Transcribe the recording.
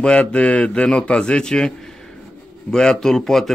Băiat de nota 10. Băiatul poate.